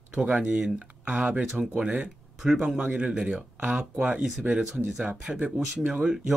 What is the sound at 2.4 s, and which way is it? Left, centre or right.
Speech, centre.